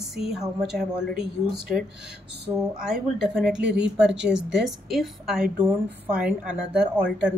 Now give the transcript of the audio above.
See how much I have already used it. So I will definitely repurchase this if I don't find another alternative.